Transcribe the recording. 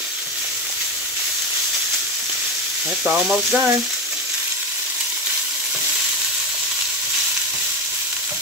That's almost done.